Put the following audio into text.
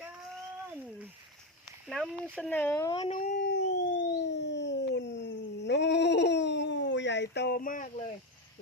นำเสนอนู่นนู่นใหญ่โตมากเลย